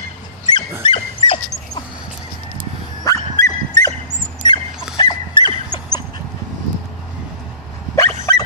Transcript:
(no speech)